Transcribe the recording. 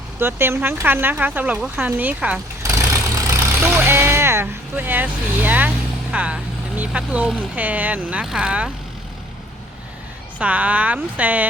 ตัวเต็มทั้งคันนะคะสำหรับคันนี้ค่ะ ตู้แอร์เสียค่ะ จะมีพัดลมแทนนะคะ300,000